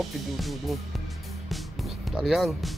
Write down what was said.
Tá ligado?